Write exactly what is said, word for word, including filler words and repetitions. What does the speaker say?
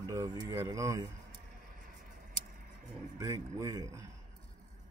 If you got it on you. Big wheel.